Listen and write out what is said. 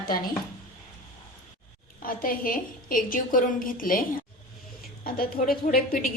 हाताने. आता हे एकजीव करून घेतले. आता थोडे थोडे पीठ.